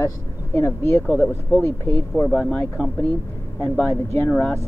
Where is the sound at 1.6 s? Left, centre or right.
Left.